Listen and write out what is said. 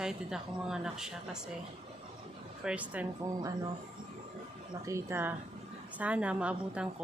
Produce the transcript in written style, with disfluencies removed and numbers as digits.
Excited ako manganak siya kasi first time kong makita. Sana maabutan ko.